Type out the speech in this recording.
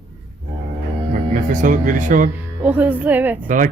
Bak nefes alıp verişe bak. O hızlı, evet. Daha